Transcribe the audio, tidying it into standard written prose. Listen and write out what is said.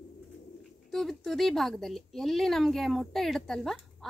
ತುದಿ ಭಾಗದಲ್ಲಿ ಎಲ್ಲಿ ನಮಗೆ ಮೊಟ್ಟೆ ಇಡುತ್ತಲ್ವ.